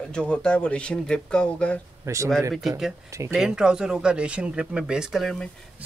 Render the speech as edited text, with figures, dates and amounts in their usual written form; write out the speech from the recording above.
जो होता है वो रेशियन ग्रिप का होगा, भी ठीक है। प्लेन ट्राउजर होगा रेशियन ग्रिप में बेस कलर में।